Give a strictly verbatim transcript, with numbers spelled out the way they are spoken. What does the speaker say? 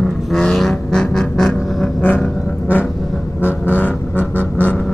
(no speech)